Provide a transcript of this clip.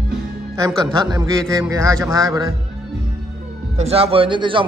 Em cẩn thận em ghi thêm cái 220 vào đây. Thực ra với những cái dòng